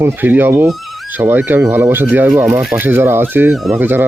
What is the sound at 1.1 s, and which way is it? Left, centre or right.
Speech, right.